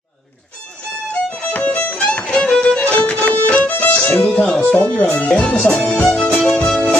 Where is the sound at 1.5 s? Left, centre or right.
Left.